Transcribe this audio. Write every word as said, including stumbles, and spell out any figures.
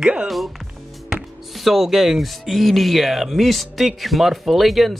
Go! So gengs, ini dia Mystique Marvel Legends.